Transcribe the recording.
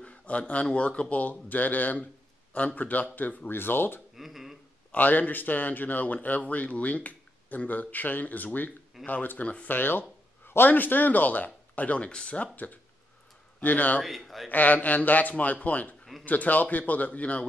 an unworkable, dead-end, unproductive result. Mm-hmm. I understand, you know, when every link in the chain is weak, how it's going to fail. Well, I understand all that. I don't accept it. You know, I agree. And that's my point. To tell people that, you know,